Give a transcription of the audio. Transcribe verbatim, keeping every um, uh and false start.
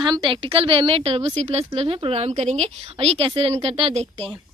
हम practical way में turbo C plus plus में प्रोग्राम करेंगे और ये कैसे रन करता है देखते हैं।